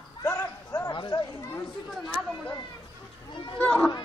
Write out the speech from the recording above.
सरक, सरक, सरक।